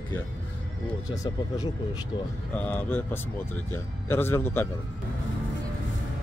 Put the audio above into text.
Вот, сейчас я покажу кое-что, а вы посмотрите. Я разверну камеру.